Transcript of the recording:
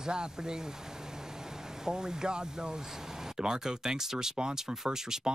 Happening, only God knows. DeMarco thanks the response from first responders.